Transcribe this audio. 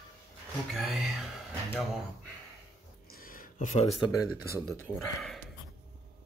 Ok, andiamo a fare sta benedetta saldatura.